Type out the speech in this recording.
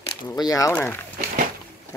Có dưa hấu nè.